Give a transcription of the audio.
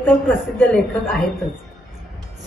तर प्रसिद्ध लेखक आहेतच.